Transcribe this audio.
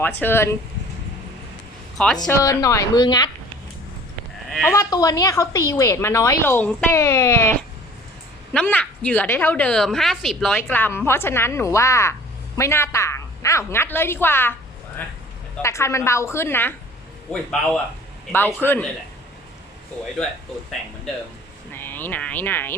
อเชิญ ขอเชิญหน่อยมืองัด เพราะว่าตัวเนี้ยเขาตี weight มาน้อยลง แต่น้ำหนักเหยื่อได้เท่าเดิม 50 100 กรัม เพราะฉะนั้นหนูว่าไม่น่าต่างอ้าวงัดเลยดีกว่า มา แต่คันมันเบาขึ้นนะ อุ้ยเบาอ่ะ เบาขึ้น เลยแหละ สวยด้วย ตูดแต่งเหมือนเดิม ไหนไหนไหน